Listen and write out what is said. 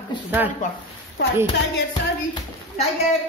Sali qua. Qua, Tiger, sali. Tiger.